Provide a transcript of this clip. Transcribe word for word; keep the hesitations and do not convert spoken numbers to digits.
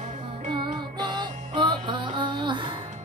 (no speech)